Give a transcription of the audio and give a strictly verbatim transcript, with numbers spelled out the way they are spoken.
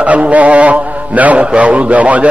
الله نرفع درجات.